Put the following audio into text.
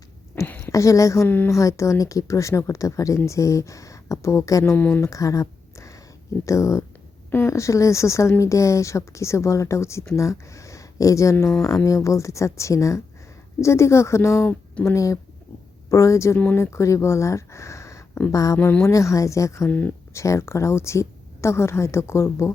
আসলে এখন হয়তো অনেকেই প্রশ্ন করতে পারেন যে আপু কেন মন খারাপ, কিন্তু আসলে সোশ্যাল মিডিয়ায় সব কিছু বলাটা উচিত না, এই জন্য আমিও বলতে চাচ্ছি না। যদি কখনো মানে প্রয়োজন মনে করি বলার, বা আমার মনে হয় যে এখন শেয়ার করা উচিত, তখন হয়তো করব।